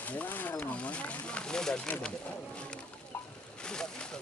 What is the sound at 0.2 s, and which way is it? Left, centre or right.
Wild animals, left.